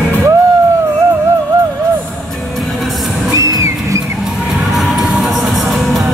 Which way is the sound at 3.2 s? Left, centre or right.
Right.